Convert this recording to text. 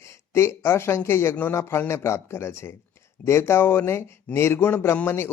તે અસંખ્ય યજ્ઞોના ફળને પ્રાપ્ત કરે છે. દેવતાઓને નિર્ગુણ બ્રહ્મની.